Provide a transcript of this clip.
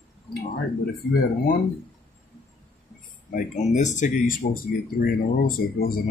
All right, but if you had one, like on this ticket, you're supposed to get 3 in a row. So if it was